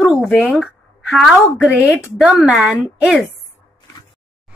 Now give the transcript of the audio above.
Proving how great the man is.